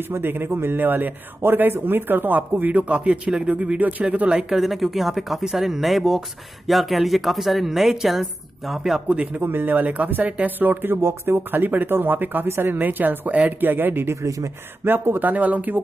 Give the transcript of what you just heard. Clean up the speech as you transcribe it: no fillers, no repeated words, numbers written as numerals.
में देखने को मिलने वाले हैं। और गाइज उम्मीद करता हूँ आपको वीडियो काफी अच्छी लग रही होगी। वीडियो अच्छी लगे तो लाइक कर देना, क्योंकि यहाँ पे काफी सारे नए बॉक्स या कह लीजिए काफी सारे नए चैनल्स यहाँ पे आपको देखने को मिलने वाले हैं। काफी सारे टेस्ट स्लॉट के जो बॉक्स थे वो खाली पड़े थे और वहाँ पे काफी सारे नए चैनल्स को ऐड किया गया है डीडी फ्रीश में। मैं आपको बताने वाला हूँ कि वो